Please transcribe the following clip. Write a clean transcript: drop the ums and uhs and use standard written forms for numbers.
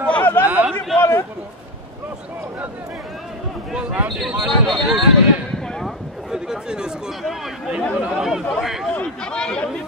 Huh?